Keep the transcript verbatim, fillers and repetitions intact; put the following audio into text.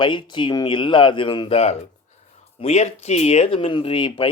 பயிற்சியும் இல்லாதிருந்தால், முயற்சி ஏதுமின்றி.